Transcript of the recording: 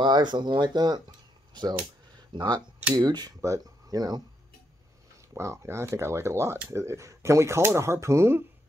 Something like that. So not huge, but you know, wow. Yeah, I think I like it a lot. Can we call it a harpoon?